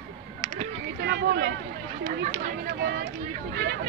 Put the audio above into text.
Je to na volno. Ještě když to na volno, tím víc.